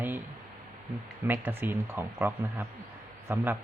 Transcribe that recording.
แมกกาซีนของ Glock นะครับ สำหรับ